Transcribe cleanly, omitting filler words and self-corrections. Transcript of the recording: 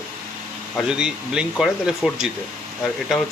আর যদি ব্লিঙ্ক করে তাহলে 4Gতে। আর এটা হচ্ছে।